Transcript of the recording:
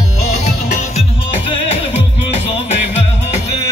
Hatin hatin hatin bu kuzavê me hatin.